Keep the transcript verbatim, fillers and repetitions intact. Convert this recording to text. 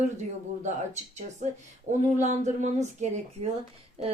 Diyor burada açıkçası. Onurlandırmanız gerekiyor.